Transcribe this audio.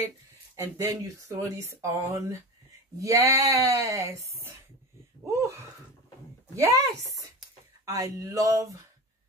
And then you throw this on. Yes. Ooh. Yes. I love.